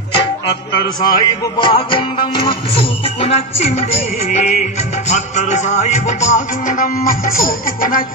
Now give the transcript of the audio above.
అత్తరు సాయిబు బాగుండమ్మ సూపుకు నచ్చిందే, అత్తరు సాయిబు బాగుండమ్మ సూపుకు.